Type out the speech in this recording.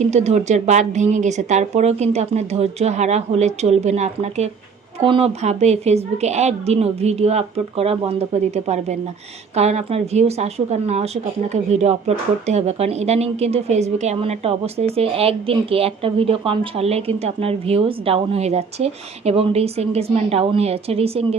কিন্তু ধৈর্যের বাঁধ ভেঙে গেছে, তারপরেও কিন্তু আপনার ধৈর্য হারা হলে চলবে না। আপনাকে কোনোভাবে ফেসবুকে একদিনও ভিডিও আপলোড করা বন্ধ করে দিতে পারবেন না, কারণ আপনার ভিউস আসুক আর না আসুক আপনাকে ভিডিও আপলোড করতে হবে। কারণ ইদানিং কিন্তু ফেসবুকে এমন একটা অবস্থা হয়েছে, একদিনকে একটা ভিডিও কম ছাড়লে কিন্তু আপনার ভিউজ ডাউন হয়ে যাচ্ছে এবং rich engagement down হয়ে যাচ্ছে। রিচ।